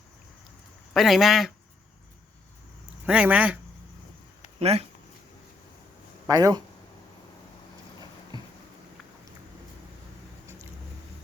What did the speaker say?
ไปไหนมา ไปไหนมา นะ ไปเร็ว